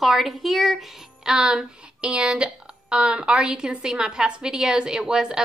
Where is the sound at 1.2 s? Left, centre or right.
Centre.